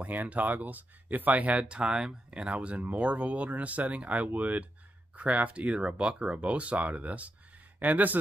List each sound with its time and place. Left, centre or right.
0.0 s speech: right